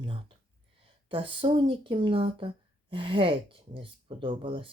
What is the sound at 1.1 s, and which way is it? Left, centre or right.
A woman's voice, right.